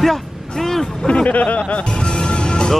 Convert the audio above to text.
Yeah, here. So,